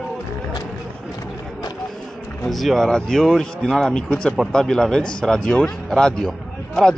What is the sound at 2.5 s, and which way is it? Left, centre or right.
Speech, centre.